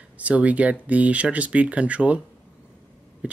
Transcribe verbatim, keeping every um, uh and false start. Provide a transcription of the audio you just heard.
So we get the shutter speed control, which